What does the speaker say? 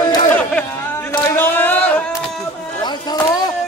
いいぞいいぞ。